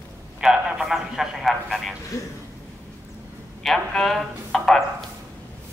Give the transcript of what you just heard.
Gak akan pernah bisa sehat kalian. Yang keempat,